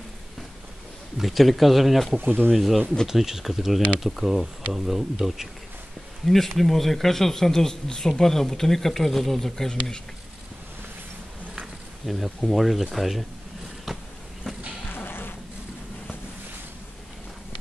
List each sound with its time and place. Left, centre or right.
1.1 s speech: centre
2.2 s speech: right
2.5 s speech: centre
6.2 s speech: centre
12.1 s speech: centre
13.9 s a sound: centre
14.9 s a sound: left